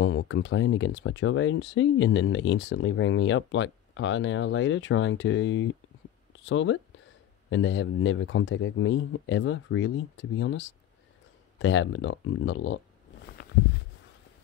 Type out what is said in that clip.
Formal complaint against my job agency, and then they instantly ring me up like an hour later trying to solve it, and they have never contacted me ever, really, to be honest. They have, but not a lot.